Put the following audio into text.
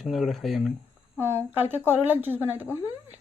সুন্দর করে খাই আমি। ও, কালকে করলার জুস বানাই দেবো। হুম।